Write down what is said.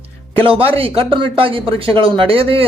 ಕೆಲವು ಬಾರಿ ಕಟ್ಟುನಿಟ್ಟಾಗಿ ಪರೀಕ್ಷೆಗಳು ನಡೆಯದೇ.